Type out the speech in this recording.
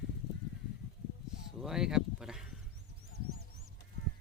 สวยครับ